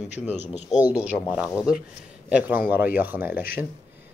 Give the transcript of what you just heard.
Bugünkü mövzumuz olduqca maraqlıdır. Ekranlara yaxın əyləşin.